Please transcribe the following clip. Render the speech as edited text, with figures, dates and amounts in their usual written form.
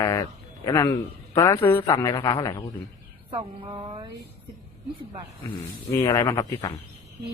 ไอ้นั่นตอนนั้นซื้อสั่งในราคาเท่าไหร่ครับพูดถึง 210 20 บาท มีอะไรบ้างครับที่สั่ง มี